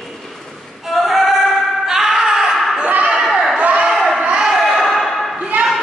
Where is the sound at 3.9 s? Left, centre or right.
Centre.